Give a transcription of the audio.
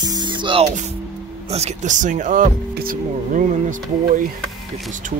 Self. Let's get this thing up, get some more room in this boy, get these tools.